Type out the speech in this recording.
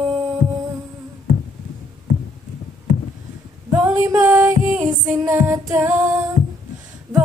Boli me iz inata.